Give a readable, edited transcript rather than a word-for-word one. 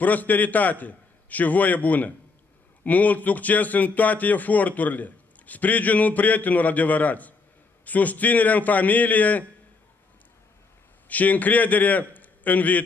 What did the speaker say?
prosperitate și voie bună. Mult succes în toate eforturile, sprijinul prietenilor adevărați, susținere în familie și încredere în viitor.